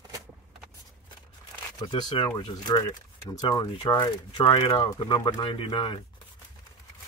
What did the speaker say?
But this sandwich is great. I'm telling you, try it out. The number 99.